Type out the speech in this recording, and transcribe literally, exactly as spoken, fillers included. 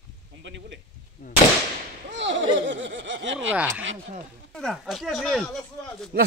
Company bole. Pura.